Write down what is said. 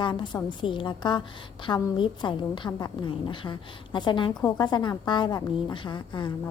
การผสมสีแล้วก็ทำวิบสายรุ้งทำแบบไหนนะคะ หลังจากนั้นครูก็จะนำป้ายแบบนี้นะคะมา